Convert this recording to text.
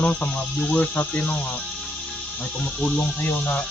No, sa mga viewers natin, no, nga may tumutulong sa iyo na.